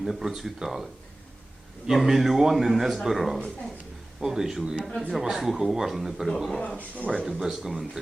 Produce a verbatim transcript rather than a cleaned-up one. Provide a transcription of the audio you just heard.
Не процвітали. І мільйони не збирали. Молодий чоловік, я вас слухав уважно, не перебивав. Давайте без коментарів.